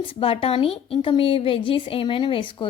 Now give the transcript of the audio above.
బఠానీ, ఇంకా మీ వెజ్జీస్ ఏమైనా వేసుకోవచ్చు.